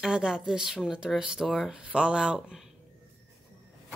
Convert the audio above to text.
I got this from the thrift store, Fallout.